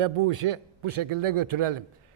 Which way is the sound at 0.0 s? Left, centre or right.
Right.